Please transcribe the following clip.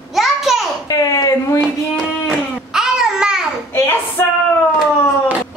Rocket. Muy bien. Iron Man. ¡Eso!